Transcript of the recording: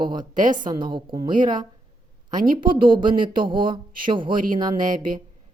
Тесаного кумира, ані подобини того, що вгорі на небі.